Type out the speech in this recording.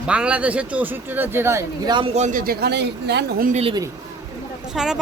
বাংলাদেশের 64টা জেলায়, গ্রামগঞ্জে যেখানেই নেন, হোম ডেলিভারি। সারা।